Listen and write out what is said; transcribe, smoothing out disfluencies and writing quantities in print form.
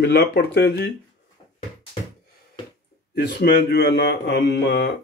बिस्मिल्लाह पढ़ते हैं जी। इसमें जो है ना हम।